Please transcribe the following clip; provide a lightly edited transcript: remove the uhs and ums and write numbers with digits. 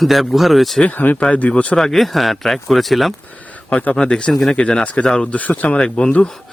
দেবগুহা রয়েছে। আমি প্রায় 2 বছর আগে ট্র্যাক করেছিলাম, হয়তো আপনারা দেখেছেন কিনা কে জানে। আজকে যাওয়ার উদ্দেশ্য হচ্ছে আমার এক বন্ধু